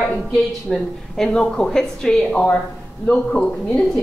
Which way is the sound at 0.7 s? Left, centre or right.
Centre.